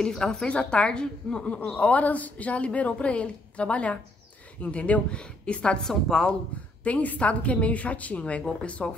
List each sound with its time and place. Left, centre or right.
0.1 s speech: centre
0.5 s a woman's voice: left
5.9 s speech: centre
6.8 s a woman's voice: left